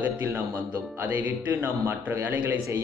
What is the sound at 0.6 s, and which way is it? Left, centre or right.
A man's voice, right.